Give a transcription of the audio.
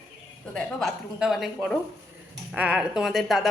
তো দেখো বাথরুমটা অনেক বড়। আর তোমাদের দাদা।